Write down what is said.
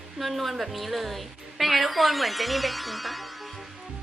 นวลๆแบบนี้เลย เป็นไงทุกคนเหมือนเจนนี่แบล็คพิงค์ปะ?